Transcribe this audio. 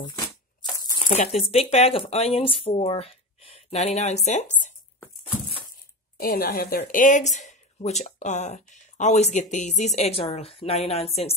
I got this big bag of onions for 99 cents. And I have their eggs, which I always get these. These eggs are 99 cents.